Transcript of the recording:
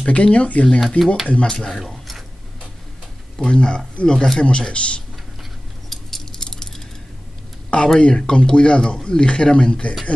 Pequeño y el negativo el más largo. Pues nada, lo que hacemos es abrir con cuidado ligeramente.